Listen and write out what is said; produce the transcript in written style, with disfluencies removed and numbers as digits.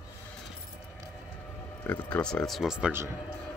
Этот красавец у нас также.